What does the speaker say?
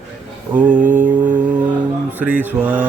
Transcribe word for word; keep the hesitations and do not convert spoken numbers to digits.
ఓం శ్రీ స్వా.